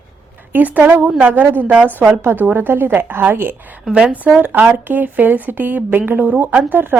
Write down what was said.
ಈ ಸ್ಥಳವು ನಗರದಿಂದ ಸ್ವಲ್ಪ ದೂರದಲ್ಲಿದೆ. ಹಾಗೆ ವೆನ್ಸರ್ ಆರ್ಕೆ ಫೆಲಿಸಿಟಿ ಬೆಂಗಳೂರು.